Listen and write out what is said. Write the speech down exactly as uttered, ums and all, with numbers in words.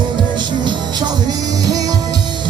বেশি সবই।